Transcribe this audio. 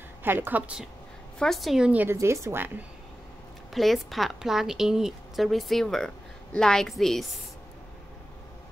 Helicopter. First you need this one. Please plug in the receiver like this.